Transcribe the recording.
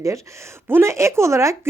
Buna ek olarak